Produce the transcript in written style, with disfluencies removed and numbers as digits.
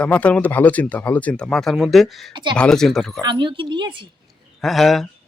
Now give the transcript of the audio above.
মাথার মধ্যে ভালো চিন্তা, ভালো চিন্তা, মাথার মধ্যে আচ্ছা, ভালো চিন্তা ঢোকাও। আমিও কি দিয়েছি? হ্যাঁ হ্যাঁ।